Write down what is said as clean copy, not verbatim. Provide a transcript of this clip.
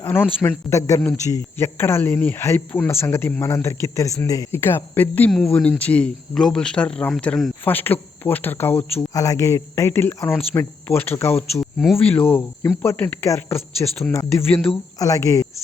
Announcement దగ్గర నుంచి ఎక్కడా లేని హైప్ ఉన్న సంగతి మనందరికీ తెలిసిందే. ఇక పెద్ది మూవీ నుంచి global star Ram Charan first look poster కావచ్చు, అలాగే title announcement poster కావచ్చు, మూవీలో ఇంపార్టెంట్ క్యారెక్టర్స్ చేస్తున్న దివ్యేందు అలాగే.